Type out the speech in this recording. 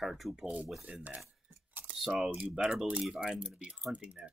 Cartupole within that. So you better believe I'm going to be hunting that.